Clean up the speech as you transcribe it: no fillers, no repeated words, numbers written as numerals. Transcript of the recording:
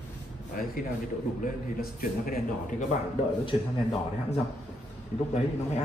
Đấy, khi nào nhiệt độ đủ lên thì nó sẽ chuyển sang cái đèn đỏ, thì các bạn đợi nó chuyển sang đèn đỏ để hãng dập, thì lúc đấy thì nó mới.